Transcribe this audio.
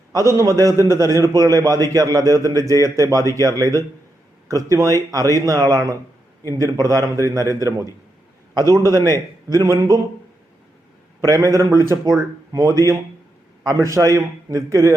അതൊന്നും അദ്ദേഹത്തിന്റെ തെരഞ്ഞെടുപ്പുകളെ ബാധിക്കാറില്ല, അദ്ദേഹത്തിന്റെ ജയത്തെ ബാധിക്കാറില്ല. ഇത് കൃത്യമായി അറിയുന്ന ആളാണ് ഇന്ത്യൻ പ്രധാനമന്ത്രി നരേന്ദ്രമോദി. അതുകൊണ്ട് തന്നെ ഇതിനു മുൻപും പ്രേമചന്ദ്രൻ വിളിച്ചപ്പോൾ മോദിയും അമിത്ഷായും